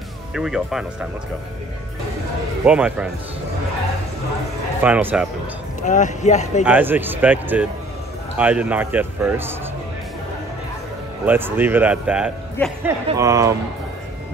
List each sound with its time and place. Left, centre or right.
0.3 s a man's voice: centre
2.6 s a man's voice: centre
4.8 s a man's voice: centre
5.8 s speech: left
6.6 s a man's voice: centre
11.2 s a man's voice: centre